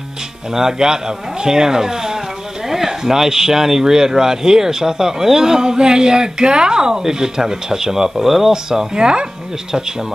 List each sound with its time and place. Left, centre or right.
0.6 s speech: right
8.9 s speech: right